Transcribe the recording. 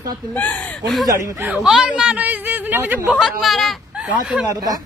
कौन सी झाड़ी में चलेगा? और मारो इसने मुझे बहुत मारा है। कहाँ चलना है बता?